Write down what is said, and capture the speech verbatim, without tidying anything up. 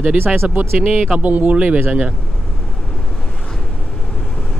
Jadi saya sebut sini Kampung Bule biasanya.